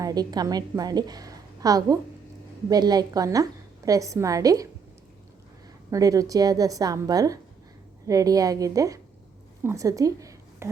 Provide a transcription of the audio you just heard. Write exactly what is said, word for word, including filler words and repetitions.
ಮಾಡಿ, ಕಮೆಂಟ್ ಮಾಡಿ ಹಾಗೂ ಬೆಲ್ ಐಕಾನ್ನ ಪ್ರೆಸ್ ಮಾಡಿ. ನೋಡಿ, ರುಚಿಯಾದ ಸಾಂಬಾರು ರೆಡಿಯಾಗಿದೆ. ಒಂದ್ಸತಿ.